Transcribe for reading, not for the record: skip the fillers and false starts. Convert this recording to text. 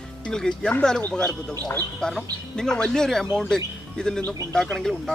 നിങ്ങൾക്ക് എന്തായാലും ഉപകാരപ്രദമാവും. കാരണം നിങ്ങൾ വലിയൊരു എമൗണ്ട് ഇതിൽ നിന്നും ഉണ്ടാക്കണമെങ്കിൽ.